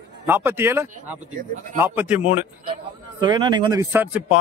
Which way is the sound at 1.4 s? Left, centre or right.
Right.